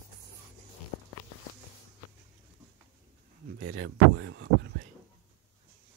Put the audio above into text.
मेरे अब्बू हैं वहाँ पर भाई।